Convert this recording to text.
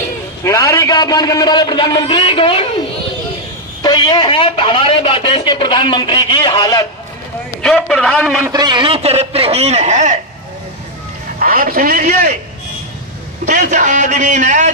नारी का अपमान करने वाले प्रधानमंत्री कौन? तो ये है हमारे देश के प्रधानमंत्री की हालत, जो प्रधानमंत्री ही चरित्रहीन है। आप सुन लीजिए, जिस आदमी ने।